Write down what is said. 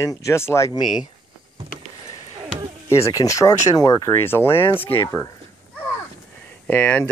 Just like me, is a construction worker. He's a landscaper. And